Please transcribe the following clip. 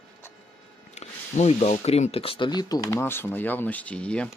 Ну і да, окрім текстоліту, в нас в наявності є.